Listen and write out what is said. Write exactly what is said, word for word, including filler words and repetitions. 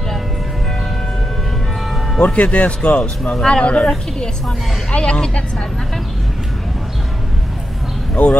ორქიდეას გავს, მაგრამ არა, ორქიდეა სხვანაირი. აი აქეთაც არის, ნახე. ო.